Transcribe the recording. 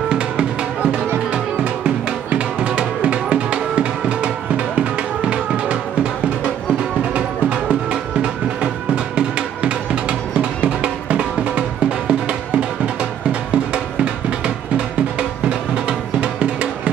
(no speech)